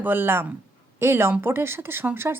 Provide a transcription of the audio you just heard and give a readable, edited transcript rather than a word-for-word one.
বললাম, এই লম্পটের সাথে সংসার।